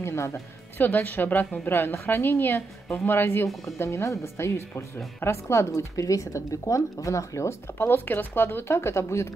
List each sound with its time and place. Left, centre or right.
0.0 s speech: left
0.7 s speech: left
3.6 s a woman's voice: left